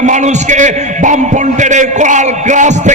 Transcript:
মানুষকে বামফ্রন্টের এই করাল গ্রাস থেকে।